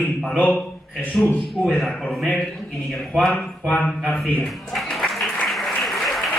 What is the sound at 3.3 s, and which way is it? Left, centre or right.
Speech, centre.